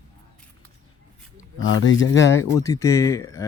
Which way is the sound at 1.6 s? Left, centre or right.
Left.